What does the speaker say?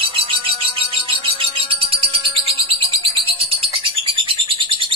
(no speech)